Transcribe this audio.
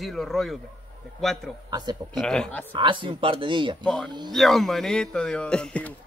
Sí, los rollos de 4. Hace poquito, hace un par de días. Por Dios, manito, Dios, don Tivo.